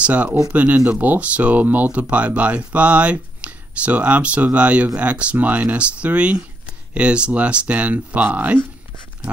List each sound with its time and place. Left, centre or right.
0.0 s speech: centre